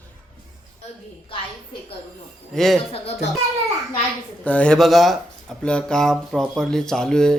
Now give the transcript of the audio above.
घे, काहीच हे करू नको. हे. सगळं बघ. नाही दिसत. तर हे बघा, आपलं काम प्रॉपरली चालू आहे.